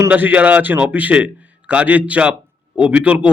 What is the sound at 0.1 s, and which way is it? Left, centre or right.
A man's voice, right.